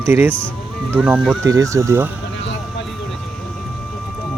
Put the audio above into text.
30, 2 নম্বর 30 যদিও।